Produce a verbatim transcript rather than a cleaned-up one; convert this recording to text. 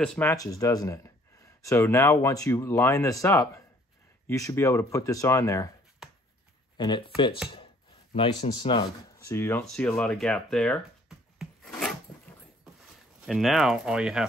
This matches, doesn't it? So now once you line this up, you should be able to put this on there and it fits nice and snug. So you don't see a lot of gap there. And now all you have